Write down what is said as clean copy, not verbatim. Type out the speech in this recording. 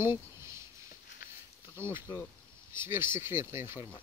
Потому что сверхсекретная информация.